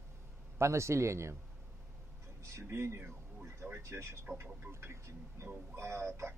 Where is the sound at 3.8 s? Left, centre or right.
Right.